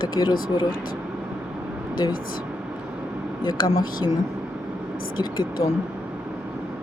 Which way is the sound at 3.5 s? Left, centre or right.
Left.